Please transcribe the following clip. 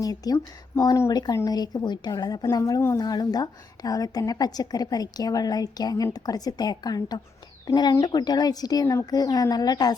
അനിയത്തിയും മോനും കൂടി കണ്ണൂരേക്ക് പോയിട്ടുള്ളത്. അപ്പോൾ നമ്മൾ മൂന്നാളും ഇതാ രാവിലെ തന്നെ പച്ചക്കറി പറിക്കുക, വെള്ളം ഒഴിക്കുക, അങ്ങനത്തെ കുറച്ച് തിരക്കാണ് കേട്ടോ. പിന്നെ രണ്ട് കുട്ടികളെ വെച്ചിട്ട് നമുക്ക് നല്ല.